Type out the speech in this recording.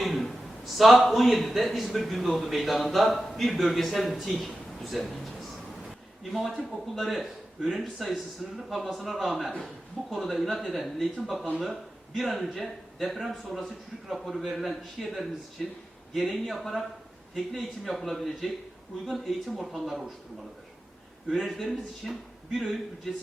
Eylül saat 17'de İzmir Gündoğdu Meydanı'nda bir bölgesel miting düzenleyeceğiz. İmam Hatip okulları öğrenci sayısı sınırlı kalmasına rağmen bu konuda inat eden Milli Eğitim Bakanlığı bir an önce deprem sonrası çürük raporu verilen iş yerlerimiz için gereğini yaparak tekli eğitim yapılabilecek uygun eğitim ortamları oluşturmalıdır. Öğrencilerimiz için bir öğün ücretsiz